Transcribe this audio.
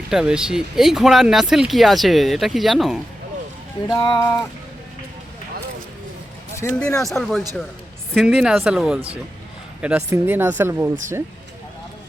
একটা বেশি। এই ঘোড়ার ন্যাসেল কি আছে এটা কি জানো? এটা সিন্ধি নাসাল বলছে ওরা। সিন্ধি নাসেল বলছে, এটা সিন্ধি নাসেল বলছে।